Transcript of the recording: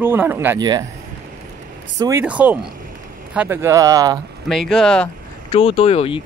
洲那种感觉。Sweet Home，它这个每个州都有一。